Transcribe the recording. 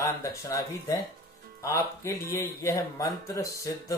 दान दक्षिणा भी दें। आपके लिए यह मंत्र सिद्ध।